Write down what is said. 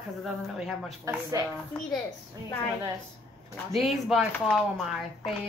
Because it doesn't really have much flavor. A 6. Give me this. I need some of this. These by far were my favorite.